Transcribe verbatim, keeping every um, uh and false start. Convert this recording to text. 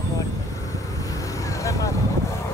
Porta.